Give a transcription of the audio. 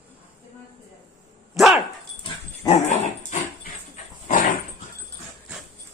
ধর।